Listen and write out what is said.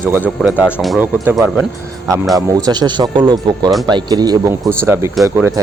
যোগাযোগ করে তা সংগ্রহ করতে পারবেন। আমরা মৌচাষের সকল উপকরণ পাইকারি এবং খুচরা বিক্রয় করে থাকি।